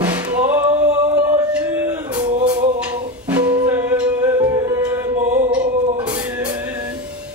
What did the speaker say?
足をせもり。